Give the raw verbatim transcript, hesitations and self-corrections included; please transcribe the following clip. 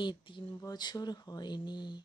তিন বছর হয়নি।